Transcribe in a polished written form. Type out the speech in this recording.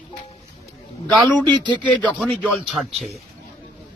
গালুডি থেকে যখনই জল ছাড়ছে,